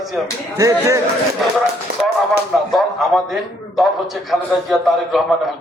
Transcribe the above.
আমি। সুতরাং দল আমার না, দল আমাদের। দল হচ্ছে খালেদা জিয়া, তারেক রহমান এবং।